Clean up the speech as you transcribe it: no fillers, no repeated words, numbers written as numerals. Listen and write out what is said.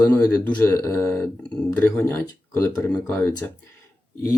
Соленоїди дуже дригонять, коли перемикаються. І